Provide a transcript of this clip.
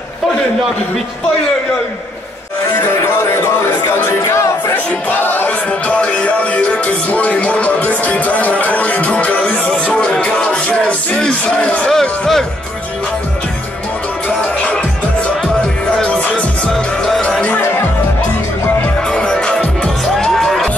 Fuck them young bitch. Fuck them young. Ide gore, dole, skače kao fresh impala. Smo pali, ali rekli smo im odmah bez pitanja. Ovi drukali su svoje kao šest i. Ej, ej. Tuđi lajna, idemo do kraja, ne pitaj za pare, ako sve su sada nije. Ti ni mama, ti na kartu.